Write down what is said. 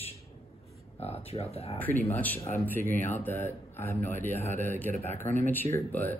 Throughout the app. Pretty much, I'm figuring out that I have no idea how to get a background image here, but